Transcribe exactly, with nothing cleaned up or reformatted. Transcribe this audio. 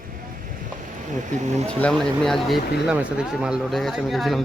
আমি তিন দিন ছিলাম না, এমনি আজকেই ফিরলাম, এসে দেখছি মাল লোড হয়ে গেছে। আমি গেছিলাম।